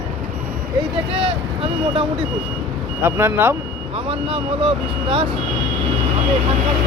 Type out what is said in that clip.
এই দেখে আমি মোটামুটি খুশি। আপনার নাম? আমার নাম হলো বিশু দাস, আমি এখানকারই।